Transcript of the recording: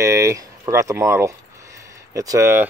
Forgot the model. It's a